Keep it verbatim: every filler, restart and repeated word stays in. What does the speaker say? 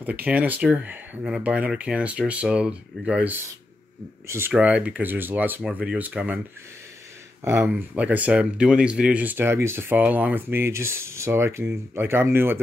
The canister, I'm gonna buy another canister, so you guys subscribe because there's lots more videos coming. Um, like I said, I'm doing these videos just to have you to follow along with me, just so I can, like, I'm new at